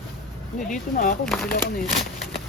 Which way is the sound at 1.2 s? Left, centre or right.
Centre.